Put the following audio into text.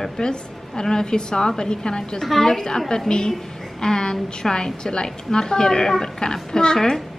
Purpose. I don't know if you saw, but he kind of just looked up at me and tried to, like, not hit her, but kind of push her.